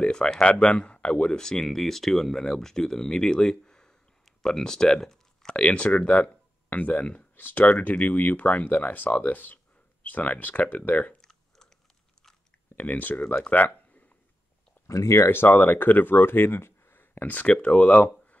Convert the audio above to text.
If I had been, I would have seen these two and been able to do them immediately. But instead, I inserted that and then started to do U prime, then I saw this. So then I just kept it there and inserted like that. And here I saw that I could have rotated and skipped OLL.